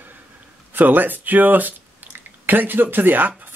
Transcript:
So let's just connect it up to the app.